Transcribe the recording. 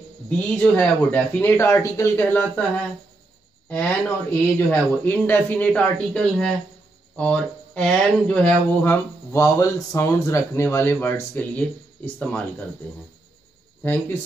दी जो है वो डेफिनेट आर्टिकल कहलाता है, एन और ए जो है वो इनडेफिनेट आर्टिकल है, और एन जो है वो हम वावल साउंड्स रखने वाले वर्ड्स के लिए इस्तेमाल करते हैं। Thank you.